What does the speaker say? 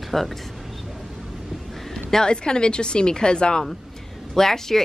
Cooked. Now it's kind of interesting because last year